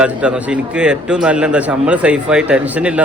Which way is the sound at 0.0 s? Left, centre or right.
Centre.